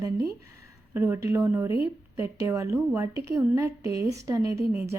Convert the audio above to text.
అండి, రోటిలో నూరి పెట్టేవాళ్ళు. వాటికి ఉన్న టేస్ట్ అనేది.